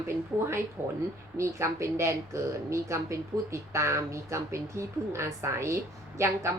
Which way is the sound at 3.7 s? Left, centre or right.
Right.